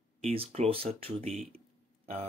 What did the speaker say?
is closer to the